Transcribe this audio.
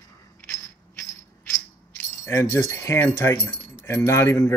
And just hand tighten it, and not even